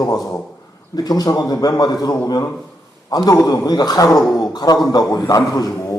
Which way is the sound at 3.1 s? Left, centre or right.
Left.